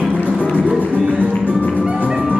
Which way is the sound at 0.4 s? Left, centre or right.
Left.